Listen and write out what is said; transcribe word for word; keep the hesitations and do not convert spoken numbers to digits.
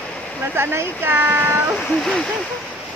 Nasaan na ikaw?